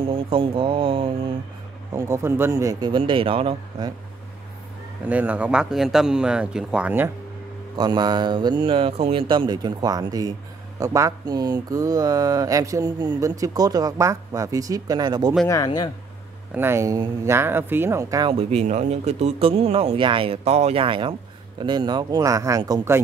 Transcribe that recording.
Cũng không có phân vân về cái vấn đề đó đâu. Đấy. Nên là các bác cứ yên tâm mà chuyển khoản nhé. Còn mà vẫn không yên tâm để chuyển khoản thì các bác cứ em sẽ vẫn ship code cho các bác, và phí ship cái này là 40.000 nhá. Cái này giá phí nó cũng cao bởi vì nó những cái túi cứng nó cũng dài, to dài lắm, cho nên nó cũng là hàng cồng kềnh.